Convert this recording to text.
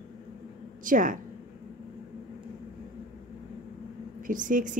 4, फिर से एक।